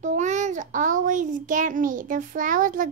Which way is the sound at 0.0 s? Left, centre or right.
Right.